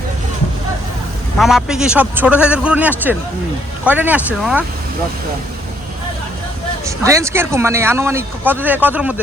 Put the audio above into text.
মামা, আপনি কি সব ছোট সাইজের গরু নিয়ে আসছেন? কয়টা নিয়ে আসছেন মামা? 10টা। রেঞ্জ কিরকম, মানে আনুমানিক কত থেকে কতর মধ্যে?